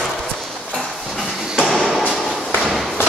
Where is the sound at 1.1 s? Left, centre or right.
Centre.